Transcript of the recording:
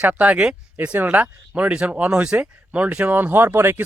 সপ্তাহ আগে এই চ্যানেলটা মনিটাইজেশন অন হয়েছে। মনিটাইজেশন অন হওয়ার পরে।